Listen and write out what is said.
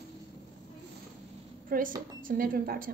Press the measuring button.